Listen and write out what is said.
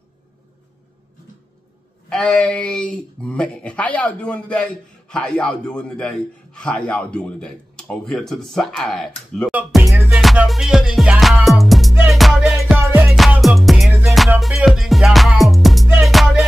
Amen. How y'all doing today? How y'all doing today? How y'all doing today? Over here to the side. Look, Ben is in the building, y'all. There you go, there you go, there you go. Look, Ben is in the building, y'all. There you go, there.